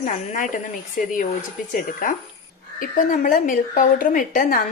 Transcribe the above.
നന്നായിട്ടൊന്ന് മിക്സ് ചെയ്ത് യോജിപ്പിച്ചെടുക്കാം. ഇപ്പം നമ്മൾ മിൽക്ക് പൗഡറും ഇട്ട്